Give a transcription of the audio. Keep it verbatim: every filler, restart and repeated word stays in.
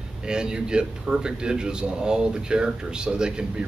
And you get perfect edges on all the characters so they can be